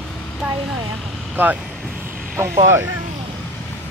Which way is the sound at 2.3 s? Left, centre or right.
Right.